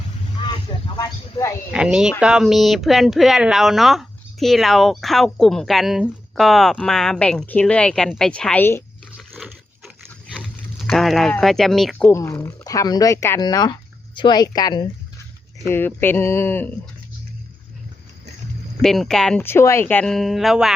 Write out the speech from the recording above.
อันนี้ก็มีเพื่อนๆเราเนาะที่เราเข้ากลุ่มกันก็มาแบ่งขี้เลื่อยกันไปใช้ ก็เราก็จะมีกลุ่มทำด้วยกันเนาะช่วยกัน คือเป็นการช่วยกันระหว่าง